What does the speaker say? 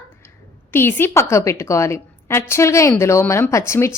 తీసి పక్కకు పెట్టుకోవాలి. యాక్చువల్గా ఇందులో మనం పచ్చిమిర్చి